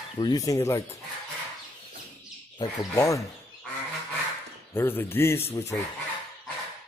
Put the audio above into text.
We're using it like a barn. There's the geese, which are